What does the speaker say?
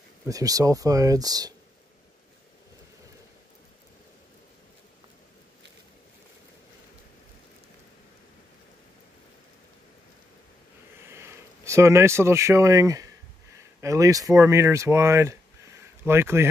With your sulfides. So a nice little showing, at least 4 meters wide, likely